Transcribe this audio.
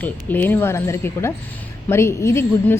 లేని వారందరికీ కూడా మరి ఇది గుడ్ న్యూస్.